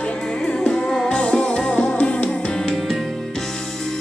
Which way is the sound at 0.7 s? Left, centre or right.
Centre.